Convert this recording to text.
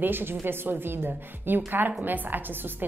Deixa de viver sua vida e o cara começa a te sustentar.